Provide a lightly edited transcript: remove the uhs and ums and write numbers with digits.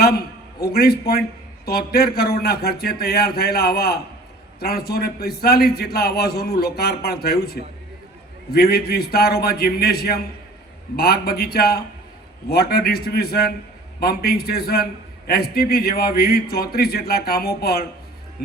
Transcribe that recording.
19.73 કરોડના ખર્ચે તૈયાર થયેલા આવા 345 જેટલા આવાસોનું લોકાર્પણ થયું છે. વિવિધ વિસ્તારોમાં જિમ્નેશિયમ, બાગ બગીચા, water distribution, pumping station, STP જેવા વિવિધ 34 જેટલા કામો પણ.